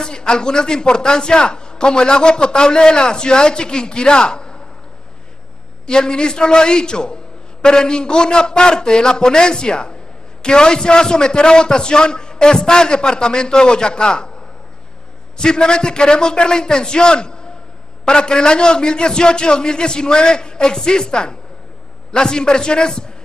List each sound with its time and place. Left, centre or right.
0.0 s a man's voice: left
5.9 s a man's voice: left
15.3 s a man's voice: left